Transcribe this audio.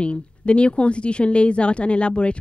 The new constitution lays out an elaborate